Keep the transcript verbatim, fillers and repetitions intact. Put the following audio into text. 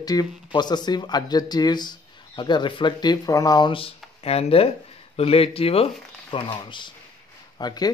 Possessive adjectives, okay, reflective pronouns and relative pronouns. Okay.